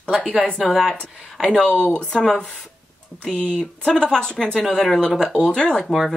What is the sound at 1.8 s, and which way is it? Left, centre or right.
Speech, left.